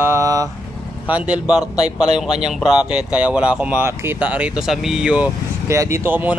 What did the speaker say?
Handlebar type pala yung kanyang bracket, kaya wala akong makita rito sa Mio. Kaya dito ko muna.